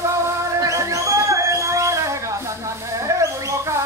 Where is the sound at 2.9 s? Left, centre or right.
Right.